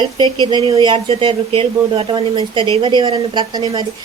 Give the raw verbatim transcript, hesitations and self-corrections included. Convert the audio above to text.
Help ಬೇಕಿದ್ರೆ ನೀವು ಯಾರ ಜೊತೆ ಆದರೂ ಕೇಳ್ಬೋದು ಅಥವಾ ನಿಮ್ಮ ಇಷ್ಟ ದೈವ ದೇವರನ್ನು ಪ್ರಾರ್ಥನೆ ಮಾಡಿ.